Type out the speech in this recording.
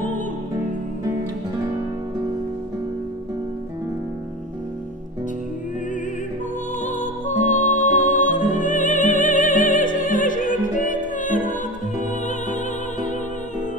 Tu m'as parlé, je quittais la terre.